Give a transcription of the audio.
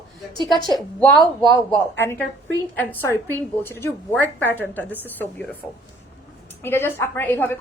ঠিক আছে? Wow, wow, wow! And এটার print, and sorry, print বলছি, এটা যে ওয়ার্ক প্যাটার্নটা, this is so beautiful. এটা জাস্ট আপনারা এইভাবে।